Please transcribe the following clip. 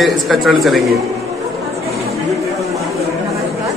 इसका चरण चलेंगे।